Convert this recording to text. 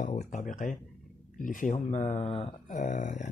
أو الطابقين اللي فيهم.